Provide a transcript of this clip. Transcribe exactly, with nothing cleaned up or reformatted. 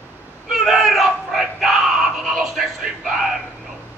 Non è raffreddato dallo stesso inverno.